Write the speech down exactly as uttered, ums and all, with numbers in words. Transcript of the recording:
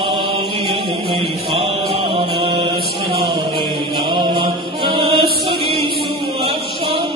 میخواران است کنار یاران، مست و گیسو افشان.